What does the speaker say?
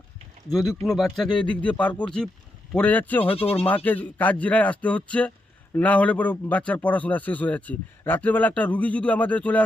যদি কোনো বাচ্চাকে এদিক দিয়ে পার করছি, পড়ে যাচ্ছে, হয়তো ওর মাকে কাজ জিরায় আসতে হচ্ছে, না হলে পরে বাচ্চার পড়াশোনা শেষ হয়ে যাচ্ছে। রাত্রিবেলা একটা রুগী যদি আমাদের চলে।